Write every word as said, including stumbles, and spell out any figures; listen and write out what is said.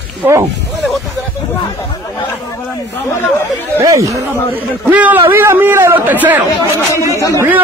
Oh. ¡Ey! Cuido la vida mía de los terceros. Cuido.